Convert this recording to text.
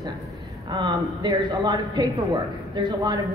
There's a lot of paperwork. There's a lot of